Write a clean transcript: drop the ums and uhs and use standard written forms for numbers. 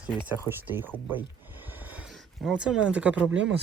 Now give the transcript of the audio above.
Дивіться, хочете їх убий. Ну, це в мене така проблема.